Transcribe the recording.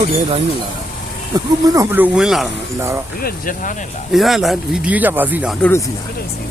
ဟုတ်တယ်ဒါကြီးနဲ့လာတာအခုမင်းတို့ဘလို့ဝင်လာတာလာတော့ ဒီကရထားနဲ့လာ အေးလာဗီဒီယိုကြပါစီလားတို့တို့စီလား။ တို့စီ။